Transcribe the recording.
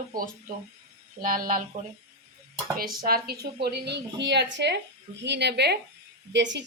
পোস্ত লাল লাল করে। বেশ, আর কিছু করিনি। ঘি আছে, ঘি নেবে দেশি।